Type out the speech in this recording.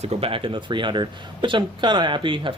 To go back in the 300, which I'm kind of happy. I've